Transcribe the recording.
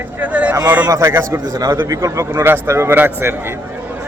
আমারও মাথায় কাজ করতেছে না, হয়তো বিকল্প কোনো রাস্তা ভেবে রাখছে আর কি।